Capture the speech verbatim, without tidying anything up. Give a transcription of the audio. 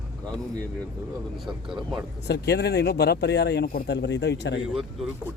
ಕಾನೂನು ಏನು ಹೇಳ್ತದೋ ಅದನ್ನು ಸರ್ಕಾರ ಮಾಡ್ತದೆ. ಸರ್, ಕೇಂದ್ರದಿಂದ ಇನ್ನೂ ಬರ ಪರಿಹಾರ ಏನು ಕೊಡ್ತಾ ಇಲ್ಲ, ಬರೀ ಇದೇ ವಿಚಾರ ಇದೆ. ಇವತ್ತಿನವರೆಗೆ.